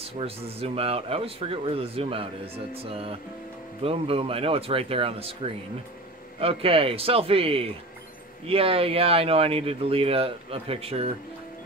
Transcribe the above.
Where's the zoom out? I always forget where the zoom out is. It's boom, boom. I know it's right there on the screen. Okay, selfie. Yeah, I know I need to delete a picture.